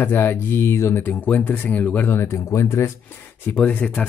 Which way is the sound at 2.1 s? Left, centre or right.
Left.